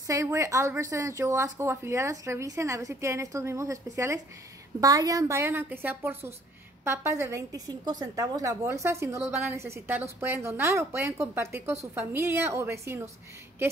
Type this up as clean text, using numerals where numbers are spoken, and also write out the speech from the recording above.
Safeway, Albertsons, Joe Asco o afiliadas, revisen a ver si tienen estos mismos especiales. Vayan, vayan, aunque sea por sus papas de 25 centavos la bolsa. Si no los van a necesitar, los pueden donar o pueden compartir con su familia o vecinos. Que